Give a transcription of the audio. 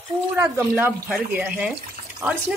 पूरा गमला भर गया है और इसमें।